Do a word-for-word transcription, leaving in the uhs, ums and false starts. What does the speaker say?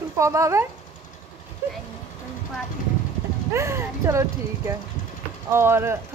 Form आवे। चलो ठीक है। और।